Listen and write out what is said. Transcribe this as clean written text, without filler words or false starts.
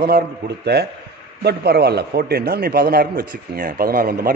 16 கொடுத்த, பட் பரவாயில்ல, 14 தான், நீ 16ன்னு வச்சுக்கோங்க, 16 வந்த மாதிரி.